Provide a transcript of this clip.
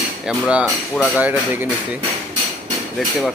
আমরা পুরা গাড়িটা ঢেকে নিছি, দেখতে পাচ্ছেন।